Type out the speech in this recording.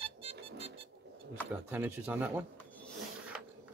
It's about 10 inches on that one.